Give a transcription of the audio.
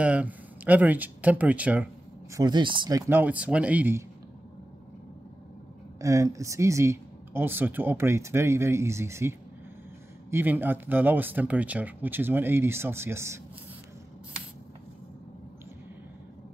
Average temperature for this, like now it's 180, and it's easy also to operate, very, very easy. See, even at the lowest temperature, which is 180 Celsius.